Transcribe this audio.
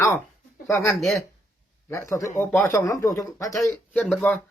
เอาช่องนั้นเด้ และช่องโอปอช่องน้ำโจช่องพระชัยเขียนเบิดบ่